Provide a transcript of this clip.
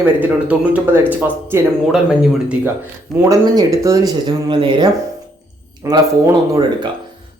വരുത്തിയിട്ടുണ്ട്. 99 അടിച്ച് ഫസ്റ്റ് തന്നെ മൂടൽ മഞ്ഞ് എടുത്തേക്കുക. മൂടൽ മഞ്ഞ് എടുത്തതിന് ശേഷം നിങ്ങൾ നേരെ നിങ്ങളെ ഫോൺ ഒന്നുകൂടെ എടുക്കുക.